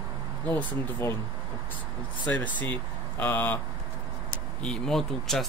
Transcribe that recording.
Много съм доволен от себе си и моето участие.